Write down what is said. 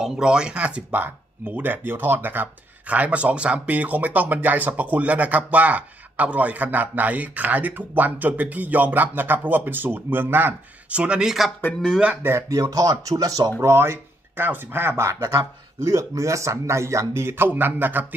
250 บาท หมูแดดเดียวทอดนะครับ ขายมา 2-3 ปีคงไม่ต้องบรรยายสรรพคุณแล้วนะครับว่าอร่อยขนาดไหนขายได้ทุกวันจนเป็นที่ยอมรับนะครับ เพราะว่าเป็นสูตรเมืองน่าน ส่วนอันนี้ครับเป็นเนื้อแดดเดียวทอดชุดละ 295 บาทนะครับ เลือกเนื้อสันในอย่างดีเท่านั้นนะครับ